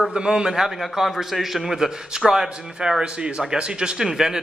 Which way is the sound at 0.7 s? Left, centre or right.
Centre.